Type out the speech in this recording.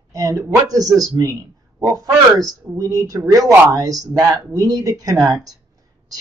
And what does this mean? Well, first, we need to realize that we need to connect